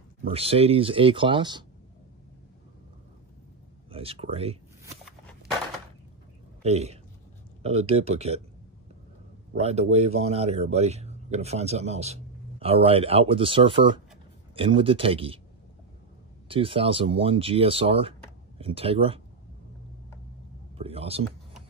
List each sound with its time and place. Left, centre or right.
0.3 s speech: right
3.9 s speech: centre
6.6 s speech: right
9.6 s speech: right
16.4 s speech: centre
20.7 s a sound: right